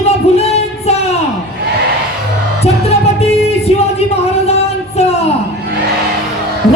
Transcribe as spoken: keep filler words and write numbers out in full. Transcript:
फुलेंचा, छत्रपती शिवाजी महाराजांचा.